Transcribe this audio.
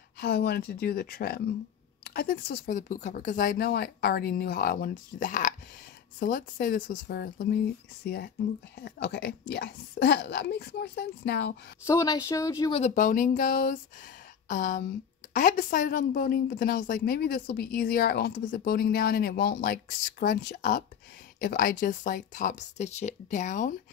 How I wanted to do the trim. I think this was for the boot cover because I know I already knew how I wanted to do the hat. So let's say this was for, let me see, I move ahead. Okay, yes, that makes more sense now. So when I showed you where the boning goes, I had decided on the boning, but then I was like, maybe this will be easier. I won't have to put the boning down and it won't like scrunch up if I just like top stitch it down.